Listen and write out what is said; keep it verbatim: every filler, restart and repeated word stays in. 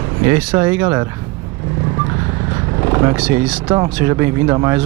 E é isso aí, galera. Como é que vocês estão? Seja bem-vindo a mais